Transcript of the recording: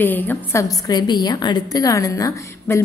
വേഗം സബ്സ്ക്രൈബ് ചെയ്യുക. അടുത്ത് കാണുന്ന ബെൽ